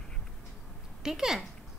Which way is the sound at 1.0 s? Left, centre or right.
Centre.